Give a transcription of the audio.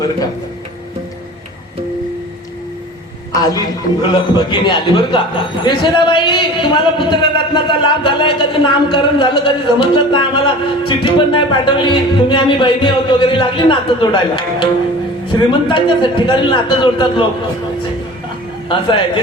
बरं का. आली भगिनी आली बरं का. यशोदाबाई, तुम्हाला पुत्ररत्नाचा लाभ झालाय, कधी नामकरण झालं, कधी समजलं नाही आम्हाला, चिठ्ठी पण नाही पाठवली तुम्ही, आम्ही बहिणी आहोत वगैरे. लागली नातं जोडायला. श्रीमंतांच्या ठिकाणी नातं जोडतात लोक, असं आहे.